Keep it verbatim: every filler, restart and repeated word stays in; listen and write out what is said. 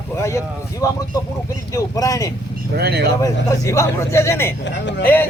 આ એક જીવામૃત તો પૂરું કરી જ દેવું પરાયણે, બરાબર? તો જીવામૃત જે છે ને એ.